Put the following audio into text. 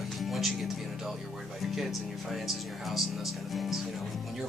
Once you get to be an adult, you're worried about your kids and your finances and your house and those kind of things. You know, when you're